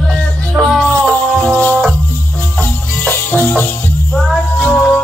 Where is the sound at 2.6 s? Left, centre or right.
Left.